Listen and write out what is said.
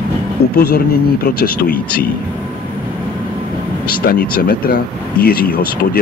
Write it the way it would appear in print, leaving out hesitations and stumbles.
Upozornění pro cestující. Stanice metra Jiřího Spodila.